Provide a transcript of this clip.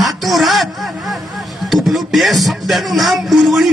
રાતો રાત તું પેલું બે શબ્દનું નામ બોલવાની.